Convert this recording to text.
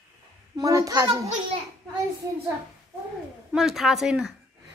मलाई थाहा छैन, मलाई थाहा छैन।